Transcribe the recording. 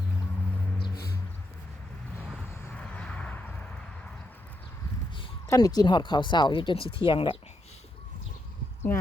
ท่านได้กินฮอดข้าวเช้าอยู่จนสิเที่ยงแล้ว